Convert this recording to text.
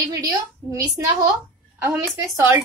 Video miss ना हो। अब हम इसमें सॉल्ट।